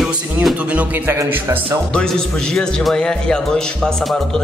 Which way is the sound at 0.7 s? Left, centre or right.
Centre.